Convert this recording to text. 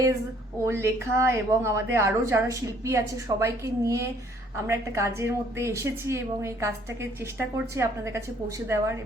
ওর লেখা এবং আমাদের আরও যারা শিল্পী আছে সবাইকে নিয়ে আমরা একটা কাজের মধ্যে এসেছি এবং এই কাজটাকে চেষ্টা করছি আপনাদের কাছে পৌঁছে দেওয়ার।